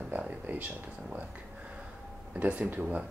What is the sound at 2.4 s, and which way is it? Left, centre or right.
Speech, right.